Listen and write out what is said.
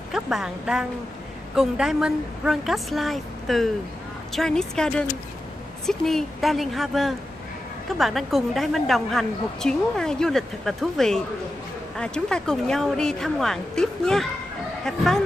Các bạn đang cùng Diamond Broadcast Live từ Chinese Garden, Sydney, Darling Harbour. Các bạn đang cùng Diamond đồng hành một chuyến du lịch thật là thú vị. Chúng ta cùng nhau đi tham ngoạn tiếp nha. Have fun!